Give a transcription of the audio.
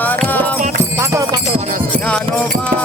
Ram. Jnanoba.